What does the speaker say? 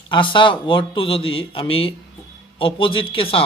আশা ৱৰ্ডটো যদি আমি অপজিটকৈ চাওঁ।